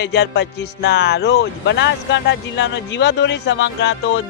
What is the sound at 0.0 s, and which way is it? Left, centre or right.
Speech, left.